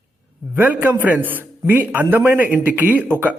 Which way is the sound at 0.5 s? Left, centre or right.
Right.